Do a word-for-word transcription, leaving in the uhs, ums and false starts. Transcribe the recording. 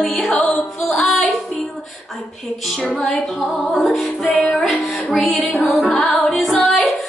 Hopeful I feel. I picture my Paul there, reading aloud as I